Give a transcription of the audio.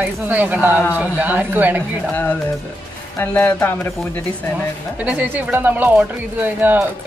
Size ഒന്നും നോക്കേണ്ട ആവശ്യമില്ല, ആർക്ക് വേണമെങ്കിൽ ഇടാം. അതെ അതെ, നല്ല താമരപ്പൂവിന്റെ ഡിസൈൻ ആയിട്ടുള്ള. പിന്നെ ചേച്ചി, ഇവിടെ നമ്മൾ ഓർഡർ ചെയ്ത് കഴിഞ്ഞാൽ